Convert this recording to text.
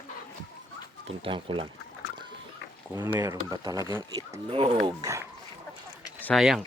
Puntahan ko lang kung meron ba talagang itlog. Sayang.